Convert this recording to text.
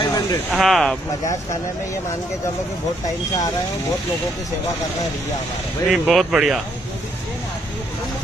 हाँ, बजाज खाने में ये मान के चलो कि बहुत टाइम से आ रहे हैं, बहुत लोगों की सेवा कर रहे हैं भैया हमारे। नहीं, बहुत बढ़िया।